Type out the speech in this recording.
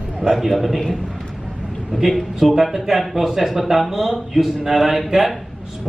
Lagi lah pening eh. Okey, so katakan proses pertama you senaraikan.